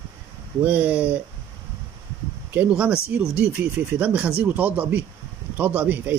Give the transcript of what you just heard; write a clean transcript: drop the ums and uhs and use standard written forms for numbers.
وكأنه غمس ايده في دم خنزير وتوضأ به.